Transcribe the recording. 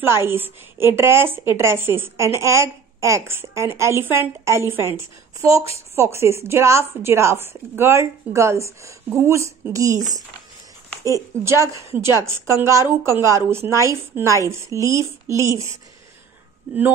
Flies, a dress, a dresses, an egg, eggs, an elephant, elephants, fox, foxes, giraffe, giraffes, girl, girls, goose, geese, jug, jugs, kangaroo, kangaroos, knife, knives, leaf, leaves.